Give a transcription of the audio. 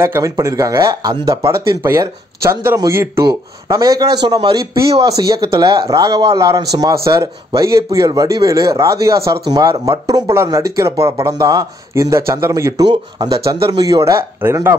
Commit பண்ணியிருக்காங்க. அந்த படத்தின் பெயர் சந்திரமுகி 2. நம்ம ஏற்கனவே சொன்ன மாதிரி பி வாசு இயக்கத்தில் ராகவா லாரன்ஸ் மாஸ்டர், வைகை புயல் வடிவேலு, ராதிகா சரத்குமார் மற்றும் பலர் நடிக்கிற படம் தான் இந்த சந்திரமுகி 2. அந்த சந்திரமுகியோட இரண்டாம்